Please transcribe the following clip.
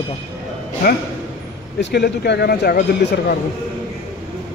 हैं? इसके लिए तू क्या कहना चाहेगा दिल्ली सरकार को?